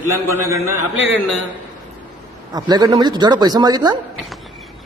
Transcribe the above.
घेतला कोणाकडनं? आपल्याकडनं. आपल्याकडनं म्हणजे तुझ्याकडे पैसे मागितला?